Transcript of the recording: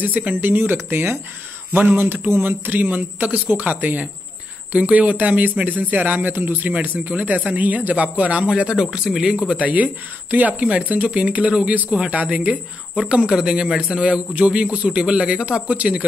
से कंटिन्यू रखते हैं, 1 month 2 month 3 month तक इसको खाते हैं। तो इनको ये होता है हमें इस मेडिसिन से आराम है तो हम दूसरी मेडिसिन क्यों लें, तो ऐसा नहीं है। जब आपको आराम हो जाता है डॉक्टर से मिलिए, इनको बताइए, तो ये आपकी मेडिसिन जो पेन किलर होगी इसको हटा देंगे और कम कर देंगे मेडिसिन, या जो भी इनको सूटेबल लगेगा तो आपको चेंज कर।